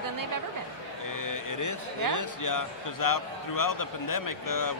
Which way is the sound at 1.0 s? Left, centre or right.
Left.